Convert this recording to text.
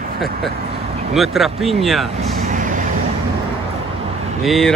Nuestras piñas. Mira.